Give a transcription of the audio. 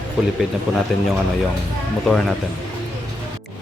Fully paid na po natin yung motor natin.